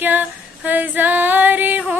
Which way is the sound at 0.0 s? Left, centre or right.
Right.